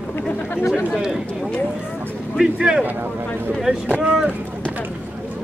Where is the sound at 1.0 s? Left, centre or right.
Centre.